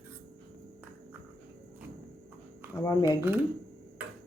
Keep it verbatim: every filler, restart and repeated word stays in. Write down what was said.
আবার ম্যাগি।